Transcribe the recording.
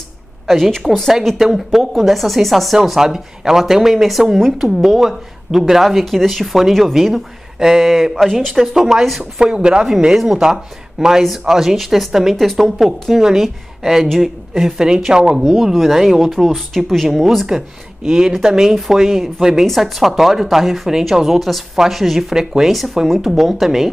A gente consegue ter um pouco dessa sensação, sabe? Ela tem uma imersão muito boa do grave aqui deste fone de ouvido. A gente testou mais, foi o grave mesmo, tá? Mas a gente também testou um pouquinho ali de referente ao agudo, né? E outros tipos de música. E ele também foi bem satisfatório, tá? Referente às outras faixas de frequência, foi muito bom também.